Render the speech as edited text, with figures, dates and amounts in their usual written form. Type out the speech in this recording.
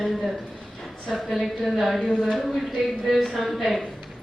And sub collector, RDO గారు will take their some time.